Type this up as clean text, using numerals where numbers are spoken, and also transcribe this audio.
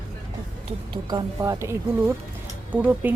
কত দোকানপাট, এগুলোর পুরো।